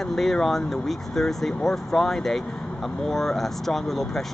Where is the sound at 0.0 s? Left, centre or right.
Centre.